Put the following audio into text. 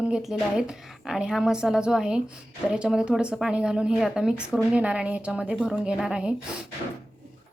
घेतलेले आहेत आणि हा मसाला जो आहे तर ह्याच्यामध्ये थोडंसं पाणी घालून हे आता मिक्स करून घेणार आणि ह्याच्यामध्ये भरून घेणार आहे.